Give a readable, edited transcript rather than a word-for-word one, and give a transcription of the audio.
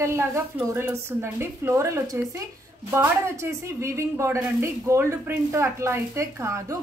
లాగా ఫ్లోరల్ వస్తుందండి. ఫ్లోరల్ వచ్చేసి బార్డర్ వచ్చేసి వీవింగ్ బార్డర్ అండి. గోల్డ్ ప్రింట్ అట్లా అయితే కాదు.